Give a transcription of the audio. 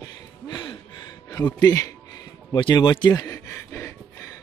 Ukti, bocil-bocil.